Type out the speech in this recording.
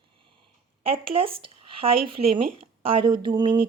At last high ফ্লেমে আরও 2 minute.